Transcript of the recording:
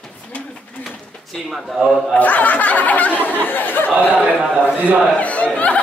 Sí, Marta, ahora también, Marta. Muchísimas gracias.